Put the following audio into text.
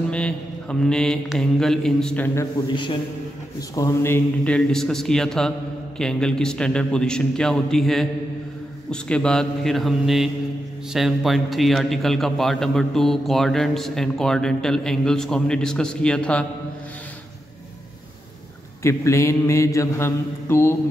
में हमने angle in standard position, इसको हमने in detail discuss किया था कि एंगल की स्टैंडर्ड पोजीशन क्या होती है। उसके बाद फिर हमने 7.3 आर्टिकल का part number 2 quadrants and quadrantal angles को हमने डिस्कस किया था कि प्लेन में जब हम टू